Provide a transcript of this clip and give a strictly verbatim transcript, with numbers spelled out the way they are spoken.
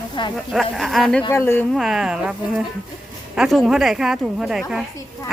ค่ะ อ่านึกว่าลืมอ่ารับ อ่ะถุงเท่าไหร่คะถุงเท่าไหร่คะ สิบค่ะ